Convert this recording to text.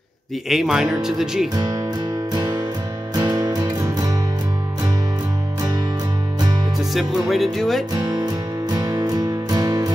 The A minor to the G. It's a simpler way to do it.